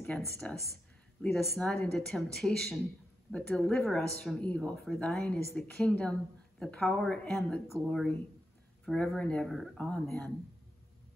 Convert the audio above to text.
Against us. Lead us not into temptation, but deliver us from evil. For thine is the kingdom, the power, and the glory, forever and ever. Amen.